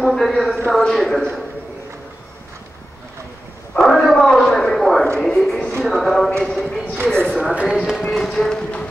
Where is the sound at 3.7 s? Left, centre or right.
Centre.